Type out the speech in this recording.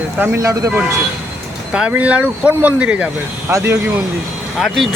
তামিলনাড়ুতে পড়ছে। তামিলনাড়ুর কোন মন্দিরে যাবে? আদিযোগী মন্দির। আদি।